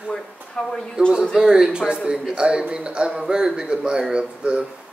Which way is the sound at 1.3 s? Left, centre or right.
Centre.